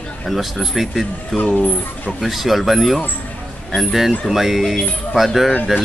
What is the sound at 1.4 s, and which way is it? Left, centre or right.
Speech, left.